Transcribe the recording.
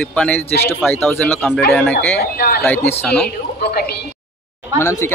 Trip అనేది just 5000లో complete అయ్యాకే ప్రయత్నిస్తాను. మనం.